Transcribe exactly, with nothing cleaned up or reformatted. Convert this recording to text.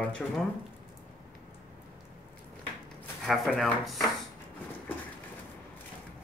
Bunch of them. Half an ounce.